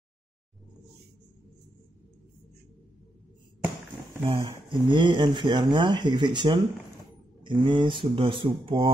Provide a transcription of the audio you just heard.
Nah, ini NVR-nya Hikvision. Ini sudah support.